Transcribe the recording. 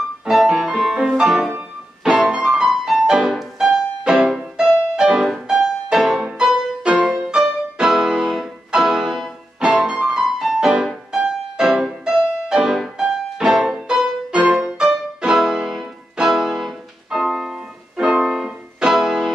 (no speech)